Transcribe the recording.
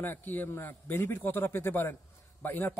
কি বেনিফিট কতটা পেতে পারেন বা এনার।